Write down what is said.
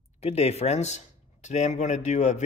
Good day, friends. Today I'm going to do a